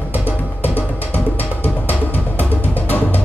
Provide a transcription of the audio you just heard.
(no speech)